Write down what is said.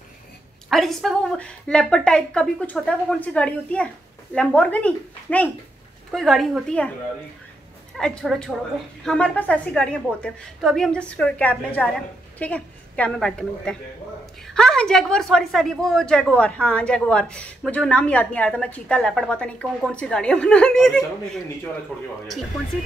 अरे जिसमें वो लेपर्ड टाइप का भी कुछ होता है, वो कौन सी गाड़ी होती है? लैम्बोर्गिनी? नहीं, कोई गाड़ी होती है। अरे छोड़ो छोड़ो, वो हमारे पास ऐसी गाड़ियाँ बहुत हैं। तो अभी हम जस्ट कैब में जा रहे हैं, ठीक है, कैब में बैठ के मिलते हैं। हाँ हाँ Jaguar, sorry sorry, वो जैगुआर, हाँ जैगुआर, मुझे वो नाम याद नहीं आ रहा था। मैं चीता लेपर्ड पता नहीं कौन कौन सी गाड़ियाँ बना दी थी। नीचे वाला छोड़ के। ठीक, कौन सी?